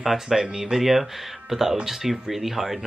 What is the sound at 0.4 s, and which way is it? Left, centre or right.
Speech, right.